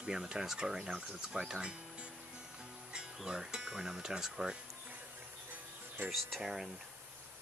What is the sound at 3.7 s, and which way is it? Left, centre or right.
Speech, centre.